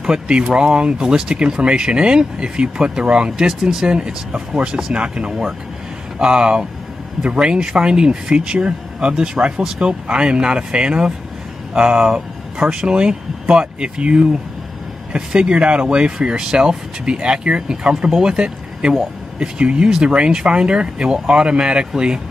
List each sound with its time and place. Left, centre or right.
0.0 s speech: right
12.0 s speech: centre